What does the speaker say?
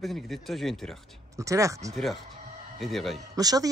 Ad negg di ṭṭajin n traxt. N traxt? N traxt. I di ɣay. Maca ad